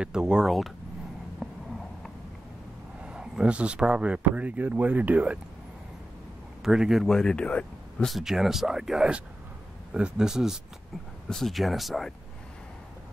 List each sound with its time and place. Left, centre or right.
0.0 s speech: centre
1.4 s a sound: centre
3.0 s speech: centre
6.6 s speech: centre
8.1 s speech: centre
11.2 s speech: centre